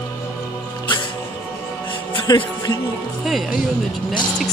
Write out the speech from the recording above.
Hey, are you on the gymnastics?